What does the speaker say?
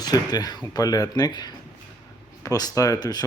Сити у палетник, поставити все.